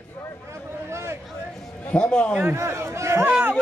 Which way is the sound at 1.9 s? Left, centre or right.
Centre.